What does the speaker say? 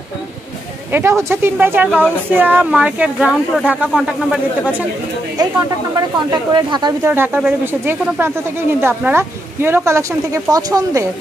এটা হচ্ছে 3/4 Gausia market, ground floor, Dhaka. Contact number দেখতে পাচ্ছেন, এই কন্ট্যাক্ট নাম্বারে কন্ট্যাক্ট করে ঢাকার ভিতরে, ঢাকার বাইরে, বিশ্বের যে কোনো প্রান্ত থেকে কিন্তু আপনারা ইয়েলো কালেকশন থেকে পছন্দের।